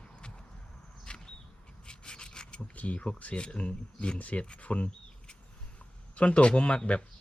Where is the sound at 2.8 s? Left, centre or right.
Left.